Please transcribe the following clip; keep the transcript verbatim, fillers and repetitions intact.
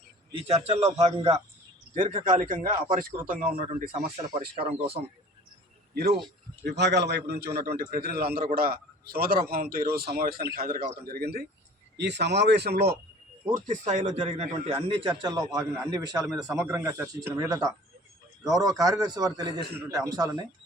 ఈ చర్చల్లో భాగంగా దీర్ఘకాలికంగా అపరిష్కృతంగా ఉన్నటువంటి సమస్యల పరిష్కారం కోసం ఇరు విభాగాల వైపు నుంచి ఉన్నటువంటి ప్రతినిధులందరూ కూడా సోదరభావంతో ఈరోజు సమావేశానికి హాజరు కావడం జరిగింది. ఈ సమావేశంలో పూర్తి స్థాయిలో జరిగినటువంటి అన్ని చర్చల్లో భాగంగా అన్ని విషయాల మీద సమగ్రంగా చర్చించిన మీదట గౌరవ కార్యదర్శి వారు తెలియజేసినటువంటి అంశాలని.